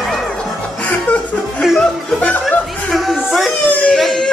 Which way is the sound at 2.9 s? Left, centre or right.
Centre.